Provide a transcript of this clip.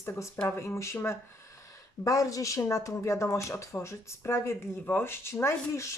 Z tego sprawę i musimy bardziej się na tą wiadomość otworzyć. Sprawiedliwość. Najbliższy.